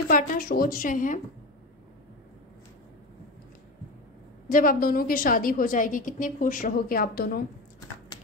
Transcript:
Partner सोच रहे हैं जब आप दोनों की शादी हो जाएगी कितने खुश रहोगे आप दोनों।